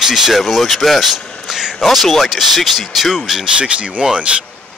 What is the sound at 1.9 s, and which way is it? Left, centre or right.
Speech, centre.